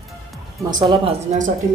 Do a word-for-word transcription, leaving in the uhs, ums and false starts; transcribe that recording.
मसाला भाजण्यासाठी.